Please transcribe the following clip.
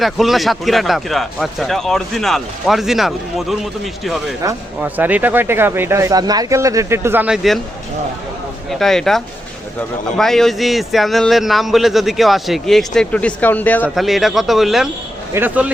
এটা খুলনা সাতক্ষীরার ডাব। আচ্ছা, এটা অরিজিনাল। অরিজিনাল মধুর মতো মিষ্টি হবে। হ্যাঁ, আচ্ছা, আর এটা কয় টাকা হবে? এটা আর নারকেলের রেট একটু জানাই দেন। এটা এটা ভাই, ওই যে চ্যানেলের নাম বলে যদি কেউ আসে কি এক্সট্রা একটু ডিসকাউন্ট দেওয়া যায়? তাহলে এটা কত বললেন? এটা 40।